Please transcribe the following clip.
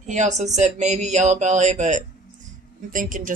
He also said maybe Yellowbelly, but I'm thinking just